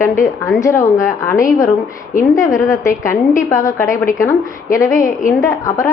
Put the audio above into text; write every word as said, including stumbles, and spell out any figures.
கண்டு அஞ்சுறவங்க அனைவரும் இந்த விரதத்தை கண்டிப்பாக கடைபிடிக்கணும். எனவே இந்த அபரா.